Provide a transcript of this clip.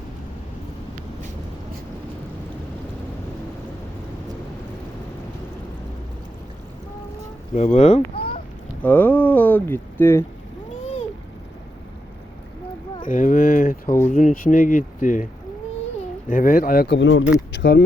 Babam. Aa, gitti. Evet, havuzun içine gitti. Evet, ayakkabını oradan çıkarma.